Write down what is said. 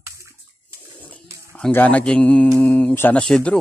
Angga na king San Isidro.